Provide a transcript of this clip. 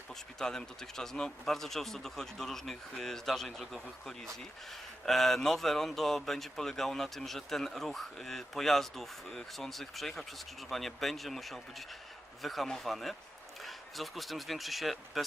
Pod szpitalem dotychczas no, bardzo często dochodzi do różnych zdarzeń drogowych, kolizji. Nowe rondo będzie polegało na tym, że ten ruch pojazdów chcących przejechać przez skrzyżowanie będzie musiał być wyhamowany. W związku z tym zwiększy się